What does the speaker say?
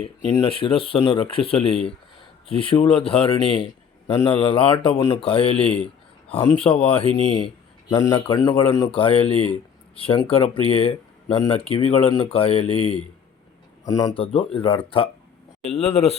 ನಿನ್ನ ಶಿರಸ್ಸನ್ನು ರಕ್ಷಿಸಲಿ. ತ್ರಿಶೂಲಧಾರಿಣಿ ನನ್ನ ಲಲಾಟವನ್ನು ಕಾಯಲಿ. ಹಂಸವಾಹಿನಿ ನನ್ನ ಕಣ್ಣುಗಳನ್ನು ಕಾಯಲಿ. ಶಂಕರಪ್ರಿಯೆ ನನ್ನ ಕಿವಿಗಳನ್ನು ಕಾಯಲಿ ಅನ್ನುವಂಥದ್ದು ಇದರ ಅರ್ಥ. ಎಲ್ಲದರ.